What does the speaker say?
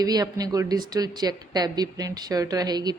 ایہہ وی اپنے کول digital check tabby print shirt رہے گی۔